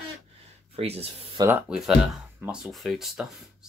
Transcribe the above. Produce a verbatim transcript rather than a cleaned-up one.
Freezer's full up with uh, muscle food stuff.